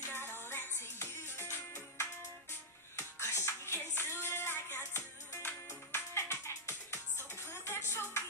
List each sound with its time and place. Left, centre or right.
0.1 s music: left